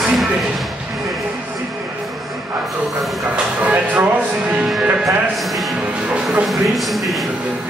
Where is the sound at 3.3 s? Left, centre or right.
Right.